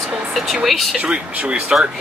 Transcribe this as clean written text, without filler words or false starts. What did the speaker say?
Whole situation. Should we start?